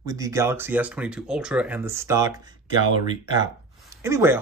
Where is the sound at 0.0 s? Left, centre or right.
Centre.